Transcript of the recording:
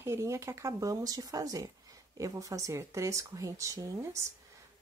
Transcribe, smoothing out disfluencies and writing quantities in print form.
Carreirinha que acabamos de fazer. Eu vou fazer 3 correntinhas.